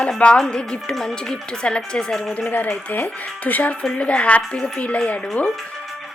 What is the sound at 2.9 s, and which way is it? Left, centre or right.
Speech, left.